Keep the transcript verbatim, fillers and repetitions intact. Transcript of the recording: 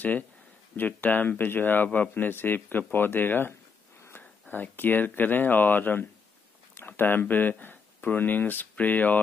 से जो टाइम पे जो है आप अपने सेब के पौधे का केयर करें और टाइम पे प्रूनिंग, स्प्रे और।